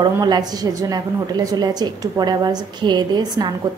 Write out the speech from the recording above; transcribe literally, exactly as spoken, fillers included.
গরমও লাগছে, সেজন্য এখন হোটেলে চলে যাচ্ছে। একটু পরে আবার খেয়ে দিয়ে স্নান করতে।